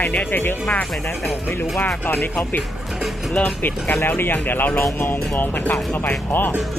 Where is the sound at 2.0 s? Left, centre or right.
Left.